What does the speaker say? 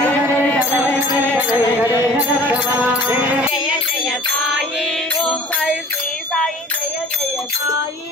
Jaya Jaya Sai. Om Sai Shri Sai Jaya Jaya Sai.